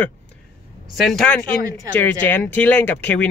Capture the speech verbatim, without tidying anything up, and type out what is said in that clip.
Central Central Intelligence ที่เล่นกับเควิน